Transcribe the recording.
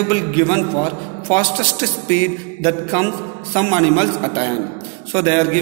Given for fastest speed that comes some animals attain. So they are